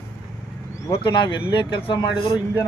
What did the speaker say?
ಇವತ್ತು ನಾವು ಎಲ್ಲೇ ಕೆಲಸ ಮಾಡಿದರೂ ಹಿಂದೆ.